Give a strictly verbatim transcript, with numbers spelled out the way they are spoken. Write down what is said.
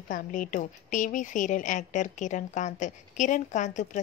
Family two T V serial actor Kiran Kanth. Kiran Kanth.